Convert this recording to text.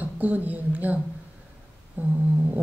바꾼 이유는요.